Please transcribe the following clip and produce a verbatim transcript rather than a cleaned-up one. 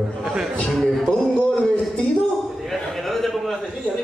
Si me pongo el vestido... ¿Dónde te pongo la cejilla?